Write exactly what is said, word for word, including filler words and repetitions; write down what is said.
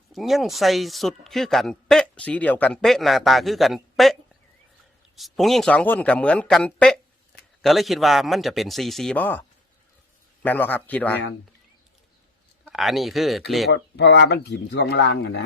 ยังใส่สุดคือกันเป๊ะสีเดียวกันเป๊ะหน้าตาคือกันเป๊ะผู้หญิงสองคนก็เหมือนกันเป๊ะ ก็เลยคิดว่ามันจะเป็นซีซีบ่แม่นบ่ครับ คิดว่า แม่น อันนี้คือเลข เพราะเพราะว่ามันถิ่มช่วงล่างอะนะ